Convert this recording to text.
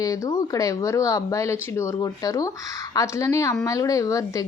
లేదు. ఇక్కడ ఎవ్వరు అబ్బాయిలు వచ్చి డోర్ కొట్టరు. అట్లనే అమ్మాయిలు కూడా ఎవరి దగ్గర.